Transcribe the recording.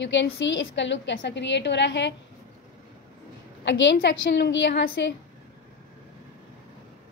You can see इसका look कैसा create हो रहा है। अगेन सेक्शन लूँगी यहाँ से।